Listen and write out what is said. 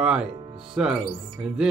All right, so, and then.